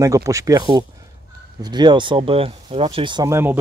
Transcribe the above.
Pośpiechu w dwie osoby, raczej samemu.